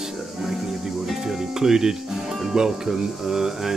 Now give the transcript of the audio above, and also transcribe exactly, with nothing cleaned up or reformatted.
uh, making everybody feel included and welcome, uh, and.